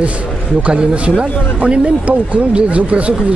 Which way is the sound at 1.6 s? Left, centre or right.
Right.